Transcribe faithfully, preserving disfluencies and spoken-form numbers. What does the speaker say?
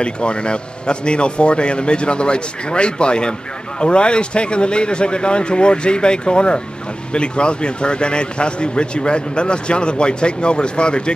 Corner now. That's Nino Forte and the midget on the right, straight by him. O'Reilly's taking the lead as they go down towards eBay corner. And Billy Crosby in third, then Ed Cassidy, Richie Redmond, then that's Jonathan White taking over his father Dick.